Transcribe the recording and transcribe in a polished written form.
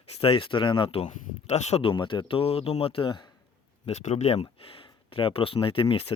З цієї сторони на ту. Та що думати? То думати без проблем. Треба просто знайти місце.